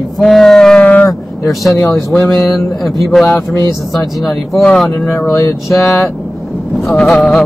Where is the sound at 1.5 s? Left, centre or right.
Centre.